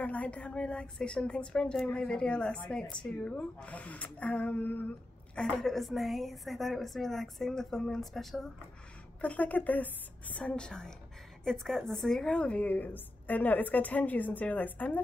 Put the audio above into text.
Lie down relaxation. Thanks for enjoying my video last night too. I thought it was nice. I thought it was relaxing, the full moon special. But look at this sunshine. It's got 0 views. No, it's got 10 views and 0 likes. I'm the